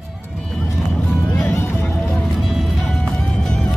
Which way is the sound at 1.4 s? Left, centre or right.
Left.